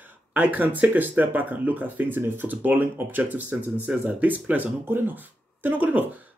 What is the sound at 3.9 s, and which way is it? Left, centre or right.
Speech, right.